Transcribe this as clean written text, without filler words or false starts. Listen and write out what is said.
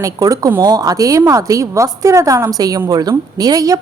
கொடுக்குமோ அதே மாதிரி வஸ்திர தானம் செய்யும் பொழுதும் நிறைய